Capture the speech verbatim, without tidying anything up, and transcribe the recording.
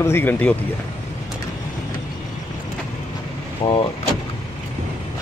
की गारंटी होती है। और।